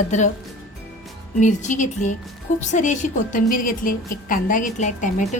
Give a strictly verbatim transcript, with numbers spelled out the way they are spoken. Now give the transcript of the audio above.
अद्रक, मिरची घेतली आहे, खूप सारी अशी कोथिंबीर घेतली, एक कांदा घेतला आहे, टॅमॅटो.